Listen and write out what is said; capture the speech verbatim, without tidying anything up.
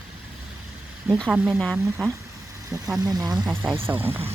นี่ข้ามแม่น้ำนะคะ นี่ข้ามแม่น้ำค่ะ สายสองค่ะ